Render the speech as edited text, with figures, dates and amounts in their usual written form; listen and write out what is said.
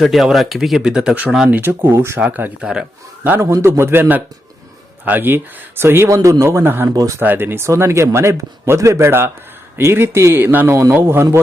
ಶೆಟ್ಟಿ ಅವರ ಕಿವಿಗೆ ಬಿದ್ದ ತಕ್ಷಣ ನಿಜಕ್ಕೂ ಶಾಕ್ ಆಗಿದ್ದಾರೆ. ನಾನು ಒಂದು ಮದುವೆಯನ್ನ ಆಗಿ ಈ ಒಂದು ನೋವನ್ನು ಅನುಭವಿಸ್ತಾ ಇದ್ದೀನಿ. ನನಗೆ ಮದುವೆ ಬೇಡ, ಈ ರೀತಿ ನಾನು ನೋವು.